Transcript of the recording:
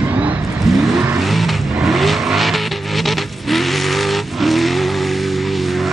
(no speech)